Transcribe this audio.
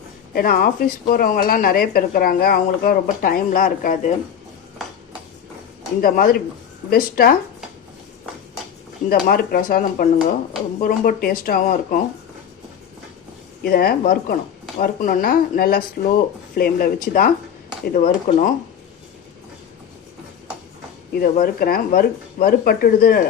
ஏன்னா ஆஃபீஸ் போகிறவங்கெல்லாம் நிறைய பேர் இருக்கிறாங்க, அவங்களுக்குலாம் ரொம்ப டைம்லாம் இருக்காது. இந்த மாதிரி பெஸ்ட்டாக இந்த மாதிரி பிரசாதம் பண்ணுங்க, ரொம்ப ரொம்ப டேஸ்ட்டாகவும் இருக்கும். இதை வறுக்கணும். வறுக்கணுன்னா நல்லா ஸ்லோ ஃப்ளேமில் வச்சு தான் இதை வறுக்கணும். இதை வறுக்கிறேன். வறுப்பட்டுடுது.